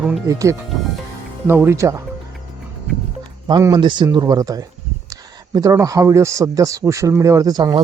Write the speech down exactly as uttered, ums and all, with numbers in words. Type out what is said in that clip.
एक एक नवरीच्या भांगमध्ये सिंदूर भरत आहे. मित्रांनो, हा व्हिडिओ सध्या सोशल मीडियावरती चांगला.